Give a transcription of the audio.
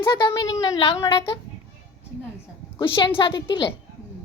ಅನ್ಸತ್ತಮ್ಮಿ ನಿಂಗೆ ನನ್ನ ಲಾಗ್ ನೋಡಾಕ? ಖುಷಿ ಅನ್ಸಾತಿತ್ತಿಲ್ಲ?